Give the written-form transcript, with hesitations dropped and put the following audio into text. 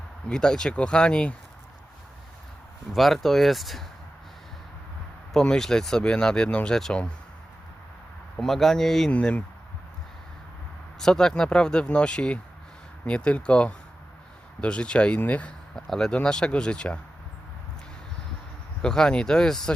Witajcie, kochani. Warto jest pomyśleć sobie nad jedną rzeczą. Pomaganie innym. Co tak naprawdę wnosi nie tylko do życia innych, ale do naszego życia. Kochani, to jest coś.